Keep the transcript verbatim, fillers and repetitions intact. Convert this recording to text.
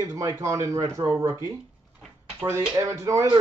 Mike Condon retro rookie. For the Edmonton Oilers.